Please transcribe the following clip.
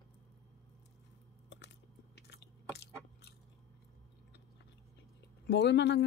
먹을만하긴.